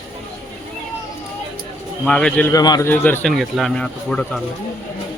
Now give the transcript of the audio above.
मागे जिलब्या महाराजाचे दर्शन घेतलं आम्ही, आता पुढं चाललो.